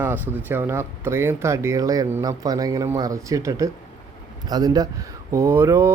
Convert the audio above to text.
ആസ്വദിച്ച് അവൻ അത്രയും തടിയുള്ള എണ്ണപ്പന ഇങ്ങനെ മറിച്ചിട്ടിട്ട് അതിന്റെ ഓരോ